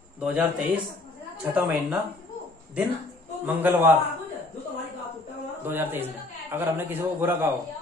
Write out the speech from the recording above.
2023 छठा महीना दिन मंगलवार 2023 में अगर हमने किसी को बुरा कहा हो।